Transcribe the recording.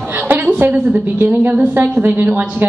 I didn't say this at the beginning of the set because I didn't want you guys.